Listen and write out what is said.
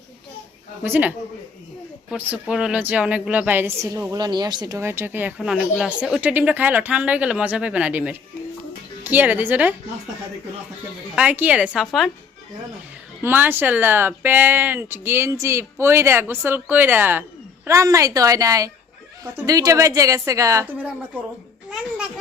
বুঝি না। কাপড় চোপড় হলো যে অনেকগুলো বাইরে ছিল, ওগুলো নিয়ে আসছি টোকাই টোকাই, এখন অনেকগুলো আছে। ওইটা ডিমটা খাইলো, ঠান্ডা হয়ে গেলে মজা পাবে না ডিমের। কি আরে দুজনে? আর কি আরে সাফান, মাশাল্লাহ, প্যান্ট গেঞ্জি পইরা গোসল কইরা রান্নাই তো হয় নাই, 2টা বাজে গেছে গা। তুমি রান্না করো।